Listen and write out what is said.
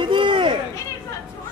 दीदी।